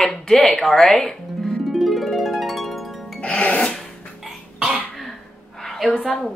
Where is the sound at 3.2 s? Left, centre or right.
Left.